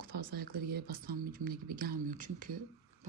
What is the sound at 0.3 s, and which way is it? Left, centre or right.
Speech, right.